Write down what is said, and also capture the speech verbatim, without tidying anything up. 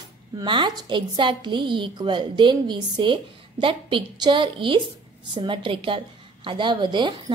Match exactly equal, then we say that picture is symmetrical. அதாவது.